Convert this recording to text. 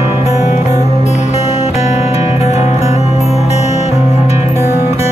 (no speech)